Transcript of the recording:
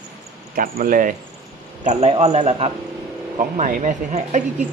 กัดมันเลย กัดไลออนแล้วเหรอครับ ของใหม่แม่ซื้อให้ไอ้ย